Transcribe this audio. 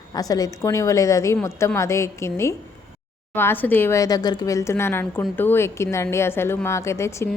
అసలు ఎత్తుకొని ఇవ్వలేదు, అది మొత్తం అదే ఎక్కింది. వాసుదేవయ్య దగ్గరికి వెళ్తున్నాను అనుకుంటూ ఎక్కిందండి. అసలు మాకైతే చిన్న.